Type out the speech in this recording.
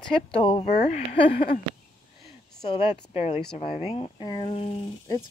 Tipped over. So that's barely surviving, and it's